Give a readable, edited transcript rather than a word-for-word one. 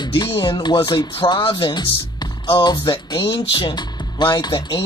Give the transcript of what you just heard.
Median was a province of the ancient, right, the